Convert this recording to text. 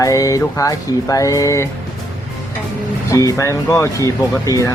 ลูกค้าขี่ไป ขี่ไปมันก็ขี่ปกตินะ